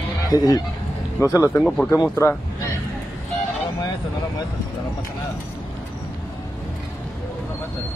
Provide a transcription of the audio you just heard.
No se las tengo por qué mostrar. No lo muestres, no lo muestres, no pasa nada. No lo muestres.